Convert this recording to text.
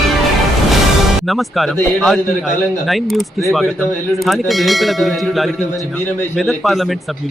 నమస్కారం, గత ఏడాదిన్నర కాలంగా RTI 9 news కి స్వాగతం. రేపు పెడతాం, ఎల్లుండి పెడతాం, రేపు స్థానిక ఎన్నికల గురించి పెడతాం, ఎల్లుండి పెడతామని క్లారిటీ ఇచ్చిన మీనమేషాలు లెక్కిస్తూ మెదక్ పార్లమెంట్ సభ్యులు.